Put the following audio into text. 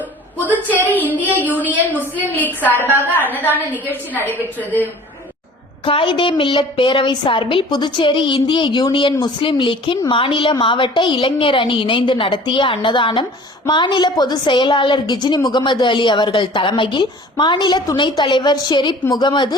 புதுச்சேரி இந்திய யூனியன் முஸ்லிம் லீக் சார்பாக அன்னதான நிகழ்ச்சி நடைபெற்றது. காயிதே மில்லத் பேரவை சார்பில் புதுச்சேரி இந்திய யூனியன் முஸ்லிம் லீக்கின் மாநில மாவட்ட இளைஞர் அணி இணைந்து நடத்திய அன்னதானம் மாநில பொதுச் செயலாளர் கிஜினி முகமது அலி அவர்கள் தலைமையில் மாநில துணைத் தலைவர் ஷெரீப் முகமது.